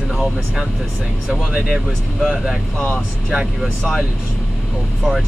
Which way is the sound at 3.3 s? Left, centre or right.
Centre.